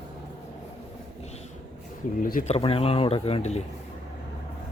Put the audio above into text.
Full ചിത്രപ്പണികളാണ് ഇവിടെ കണ്ടില്ലേ.